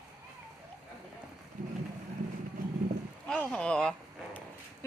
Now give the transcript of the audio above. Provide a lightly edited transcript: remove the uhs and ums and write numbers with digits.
โอ้โห